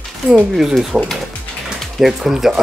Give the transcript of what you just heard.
I'll use this whole man. Here comes the